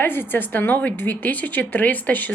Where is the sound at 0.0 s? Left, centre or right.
Left.